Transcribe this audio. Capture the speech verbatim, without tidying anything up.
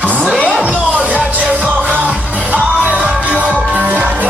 Slipknot, ja cię kocham, I love you.